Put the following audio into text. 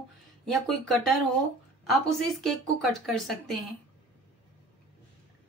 या कोई कटर हो, आप उसे इस केक को कट कर सकते हैं।